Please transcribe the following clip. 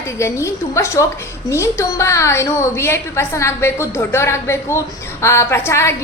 ನೀನು ತುಂಬ ಶೋಕ್, ನೀನು ತುಂಬ ಏನು VIP person ಆಗಬೇಕು, ದೊಡ್ಡವರಾಗಬೇಕು, ಪ್ರಚಾರ.